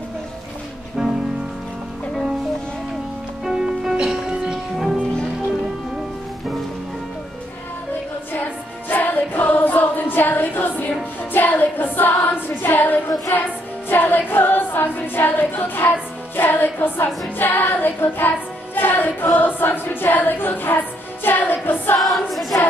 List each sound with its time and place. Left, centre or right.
1.0 s music: centre
3.4 s music: centre
8.3 s music: left
12.3 s a sound: left
13.3 s music: left
17.4 s child singing: left
18.8 s choir: left
22.0 s choir: centre